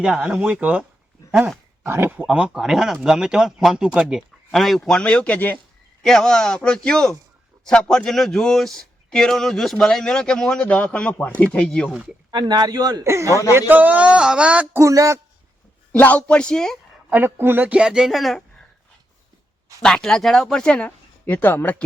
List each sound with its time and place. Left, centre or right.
0.0 s speech: centre
1.9 s speech: right
2.2 s speech: centre
4.8 s a man's voice: centre
11.9 s speech: centre
12.3 s speech: right
13.1 s speech: right
13.5 s speech: right
14.7 s speech: right
15.9 s a man's voice: centre
17.1 s speech: right
17.7 s speech: centre
19.8 s a man's voice: centre